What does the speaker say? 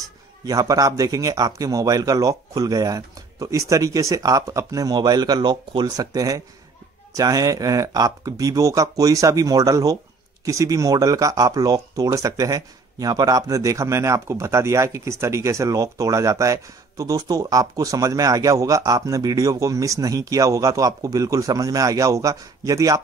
यहाँ पर आप देखेंगे आपके मोबाइल का लॉक खुल गया है। तो इस तरीके से आप अपने मोबाइल का लॉक खोल सकते हैं, चाहे आप वीवो का कोई सा भी मॉडल हो, किसी भी मॉडल का आप लॉक तोड़ सकते हैं। यहाँ पर आपने देखा, मैंने आपको बता दिया है कि किस तरीके से लॉक तोड़ा जाता है। तो दोस्तों आपको समझ में आ गया होगा, आपने वीडियो को मिस नहीं किया होगा तो आपको बिल्कुल समझ में आ गया होगा। यदि आप